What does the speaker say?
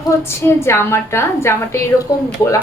হচ্ছে জামাটা এরকম গোলা।